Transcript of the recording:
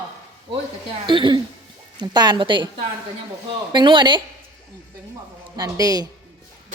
โอ้ย กระจาง น้ำตาลบ่เตะ น้ำตาลก็ยังบ่พอ แป้งนัวเด้ แป้งนัวก็บ่พอ นั่นเด้